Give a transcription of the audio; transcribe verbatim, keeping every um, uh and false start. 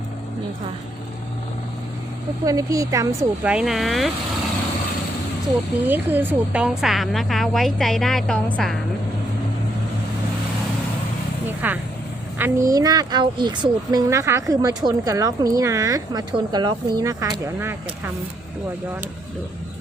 นี่ค่ะ เพื่อนๆที่พี่จำสูตรไว้นะ สูตรนี้คือสูตรตองสามนะคะ ไว้ใจได้ตองสาม นี่ค่ะ อันนี้นาคเอาอีกสูตรหนึ่งนะคะ คือมาชนกับล็อกนี้นะ มาชนกับล็อกนี้นะคะ เดี๋ยวนาคจะทำตัวย้อนดู